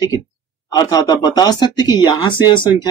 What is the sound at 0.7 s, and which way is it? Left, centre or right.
Speech, centre.